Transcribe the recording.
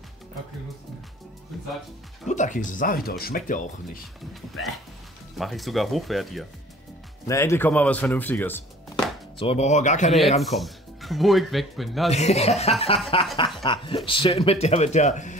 Hab keine Lust mehr. Bin satt. Butterkäse, sag ich doch, schmeckt ja auch nicht. Mach ich sogar hochwertiger. Na, endlich kommt mal was Vernünftiges. So, braucht auch gar keiner hier rankommen. Wo ich weg bin, na super. Schön mit der.